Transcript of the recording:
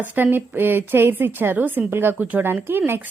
First అన్ని chairs ఇచ్చారు simple గా కూర్చోడానికి. నెక్స్ట్.